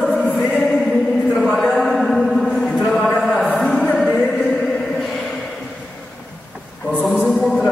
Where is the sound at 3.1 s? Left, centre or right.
Centre.